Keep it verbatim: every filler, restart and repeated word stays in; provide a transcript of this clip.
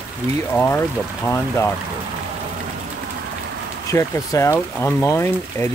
We are the Pond Doctor. Check us out online at